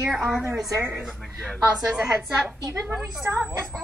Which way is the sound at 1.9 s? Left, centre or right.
Centre.